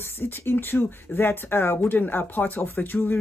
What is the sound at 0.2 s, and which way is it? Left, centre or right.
Speech, left.